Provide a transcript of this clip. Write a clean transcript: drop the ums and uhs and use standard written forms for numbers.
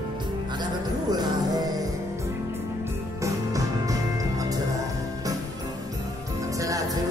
I never knew what I had until I.